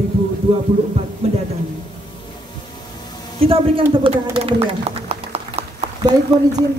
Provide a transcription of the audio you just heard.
2024 mendatang. Kita berikan tepuk tangan yang meriah. Baik, mohon izin.